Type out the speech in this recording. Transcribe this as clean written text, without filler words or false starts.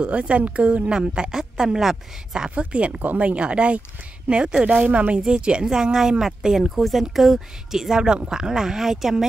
Dân cư nằm tại ấp Tân Lập, xã Phước Thiện của mình ở đây. Nếu từ đây mà mình di chuyển ra ngay mặt tiền khu dân cư, chỉ dao động khoảng là 200 m.